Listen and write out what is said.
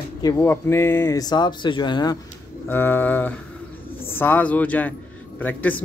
कि वो अपने हिसाब से जो है ना साज हो जाएं प्रैक्टिस।